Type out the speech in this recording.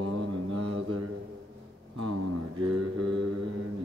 One another on our journey.